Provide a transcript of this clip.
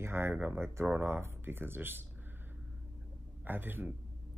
Behind and I'm like thrown off because I've been